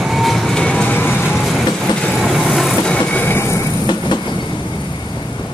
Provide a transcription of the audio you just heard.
(no speech)